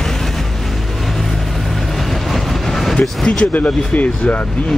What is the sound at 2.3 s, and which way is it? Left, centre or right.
Vehicle, centre.